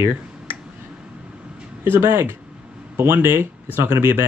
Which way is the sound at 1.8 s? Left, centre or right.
Right.